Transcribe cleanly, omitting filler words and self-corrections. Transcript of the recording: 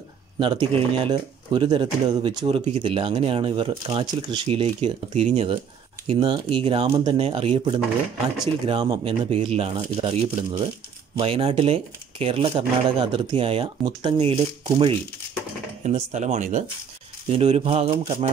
നടത്തിക്കഴിഞ്ഞാൽ ഒരു തരത്തിലും അത് വെച്ചുപൊറുപ്പിക്കത്തില്ല. അങ്ങനെയാണ് ഇവർ കാച്ചിൽ കൃഷിയിലേക്ക് തിരിഞ്ഞത്. ഇന്ന് ഈ ഗ്രാമം തന്നെ അറിയപ്പെടുന്നത് കാച്ചിൽ ഗ്രാമം എന്ന പേരിലാണ് ഇത് അറിയപ്പെടുന്നത്. വയനാട്ടിലെ കേരള കർണാടക അതിർത്തിയായ മുത്തങ്ങയിലെ കുമഴി എന്ന സ്ഥലമാണിത്. ഇതിന്റെ ഒരു ഭാഗം കർണാടക.